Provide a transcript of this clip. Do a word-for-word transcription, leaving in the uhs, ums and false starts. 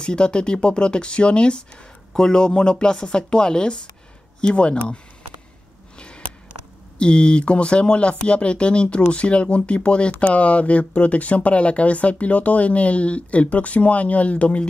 Necesita este tipo de protecciones con los monoplazas actuales. Y bueno, y como sabemos, la F I A pretende introducir algún tipo de esta de protección para la cabeza del piloto en el, el próximo año, el dos mil.